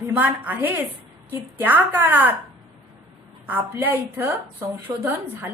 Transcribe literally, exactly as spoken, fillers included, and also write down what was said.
अभिमान आहेच की त्या काळात आपल्या इथं संशोधन झालं.